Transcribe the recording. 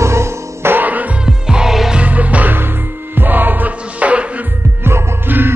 Money all in the making. Pirates is shaking, Lamborghini.